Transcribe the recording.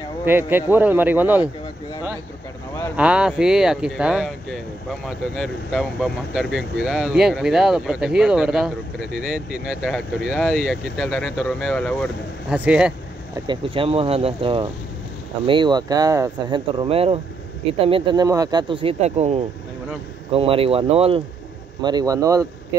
¿Qué cura el marihuanol? Que va a cuidar nuestro carnaval. Ah, sí, aquí está. Vean que vamos a estar bien cuidados. Bien cuidado, protegido, ¿verdad? Nuestro presidente y nuestras autoridades, y aquí está el sargento Romero a la orden. Así es. Aquí escuchamos a nuestro amigo acá, sargento Romero. Y también tenemos acá tu cita con marihuanol. Marihuanol, ¿qué?